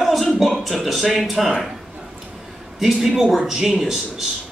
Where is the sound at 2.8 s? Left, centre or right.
Centre.